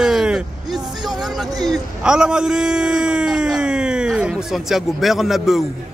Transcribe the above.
Ici au Real Madrid. Hala Madrid. Estamos Santiago Bernabéu.